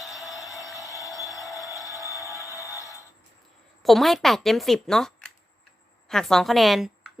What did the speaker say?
ผมให้8เต็ม10เนาะ หัก2คะแนน